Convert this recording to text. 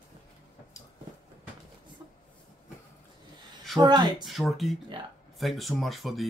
Shorky, All right. Shorky. Yeah. Thank you so much for the